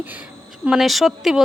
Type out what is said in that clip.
মানে সত্যি।